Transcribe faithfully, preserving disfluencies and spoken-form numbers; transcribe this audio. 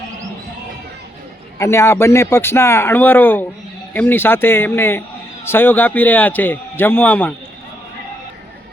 અને આ બંને પક્ષના અણવરો એમની સાથે એમને સહયોગ આપી રહ્યા છે જમવામાં.